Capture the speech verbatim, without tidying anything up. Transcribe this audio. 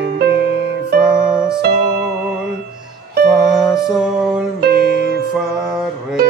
Mi, fa, sol, fa, sol, mi, fa, re.